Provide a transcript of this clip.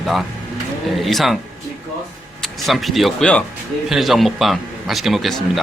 예, 이상 쌈피디였고요. 편의점 먹방 맛있게 먹겠습니다.